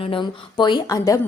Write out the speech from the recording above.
போய் அந்த